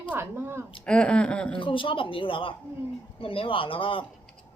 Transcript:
หวานมาก เออเออเออเออ คือชอบแบบนี้อยู่แล้วอ่ะ มันไม่หวานแล้วก็